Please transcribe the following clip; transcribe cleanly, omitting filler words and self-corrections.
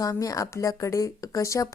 स्वामी आपल्याकडे कशा.